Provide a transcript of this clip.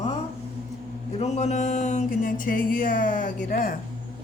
이런 거는 그냥 제 유약이라.